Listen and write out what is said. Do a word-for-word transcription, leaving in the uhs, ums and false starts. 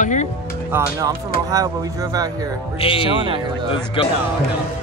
Here? Uh, no, I'm from Ohio, but we drove out here. We're just hey, chilling out here, though. Let's go. No, no.